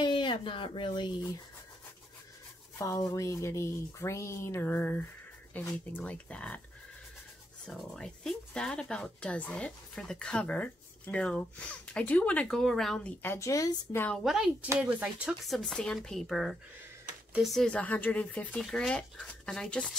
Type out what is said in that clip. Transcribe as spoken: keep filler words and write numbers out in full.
I'm not really following any grain or anything like that. So I think that about does it for the cover. Now, I do want to go around the edges. Now, what I did was I took some sandpaper. This is a hundred and fifty grit, and I just